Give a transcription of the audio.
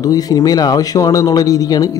അതും ഈ സിനിമയിൽ ആവശ്യമാണ് എന്നുള്ള രീതിക്കാണ്.